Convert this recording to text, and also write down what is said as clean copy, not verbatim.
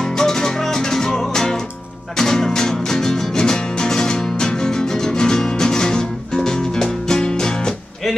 Con otra persona. La cuarta. En